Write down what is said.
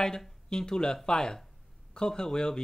Into the fire, copper will be.